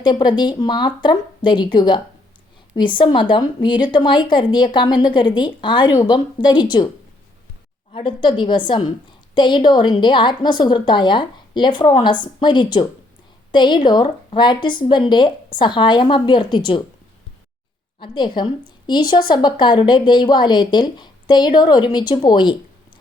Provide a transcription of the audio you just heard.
പ്രതി മാത്രം ധരിക്കുക. വിസമ്മതം ഭീരുത്വമായി കരുതിയേക്കാമെന്ന് കരുതി ആ രൂപം ധരിച്ചു. അടുത്ത ദിവസം തെയ്ഡോറിന്റെ ആത്മസുഹൃത്തായ ലെഫ്രോണസ് മരിച്ചു. തെയ്ഡോർ റാറ്റിസ്ബന്റെ സഹായം അഭ്യർത്ഥിച്ചു. അദ്ദേഹം ഈശോസഭക്കാരുടെ ദൈവാലയത്തിൽ തെയ്ഡോർ ഒരുമിച്ച് പോയി.